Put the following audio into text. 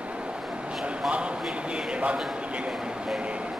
मुसलमानों के लिए इबादत की जगह नहीं है।